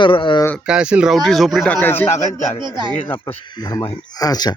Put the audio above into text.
काय असेल रावटी झोपडी टाकायची. टाकायची, हेच आपला धर्म आहे. अच्छा.